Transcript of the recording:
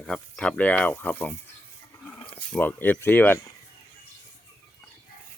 ครับ ทับแล้วครับผม บอก FC ว่า